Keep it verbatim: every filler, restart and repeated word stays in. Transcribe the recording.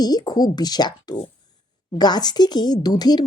খুব বিষাক্ত। গাছ থেকে দুধের।